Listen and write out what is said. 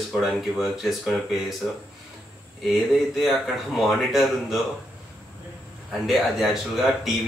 చేసుకోవడానికి వర్క్ చేసుకునే ప్లేస్. ఏదైతే అక్కడ మానిటర్ ఉందో అంటే అది యాక్చువల్గా టీవీ.